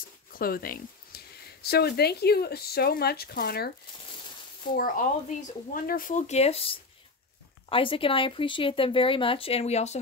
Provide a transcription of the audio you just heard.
Clothing. So thank you so much, Connor, for all of these wonderful gifts. Isaac and I appreciate them very much, and we also